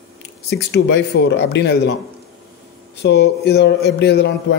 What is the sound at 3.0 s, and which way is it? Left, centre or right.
Speech, left.